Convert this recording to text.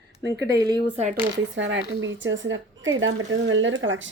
നിങ്ങൾക്ക് daily use ആയിട്ടും office wear ആയിട്ടും ടീച്ചേഴ്സിനൊക്കെ ഇടാൻ പറ്റുന്ന നല്ലൊരു കളക്ഷൻ.